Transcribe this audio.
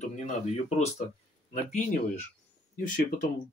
Не надо, ее просто напениваешь, и все, и потом.